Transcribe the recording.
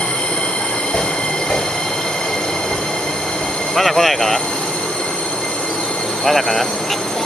まだ来ないかな。まだかな。